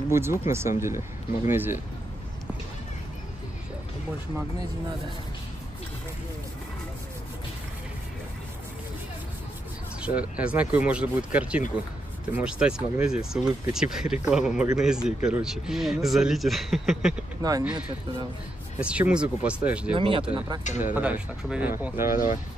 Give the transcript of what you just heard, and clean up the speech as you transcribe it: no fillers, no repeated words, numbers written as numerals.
Будет звук на самом деле, магнезия. Побольше магнезии надо. Слушай, я знаю, какую можно будет картинку. Ты можешь стать с магнезией с улыбкой, типа реклама магнезии, короче. Не, ну залить. Да, нет, это давай. Если что, музыку поставишь, где На меня ты направь, да, подальше, так, чтобы я полностью. Давай, давай.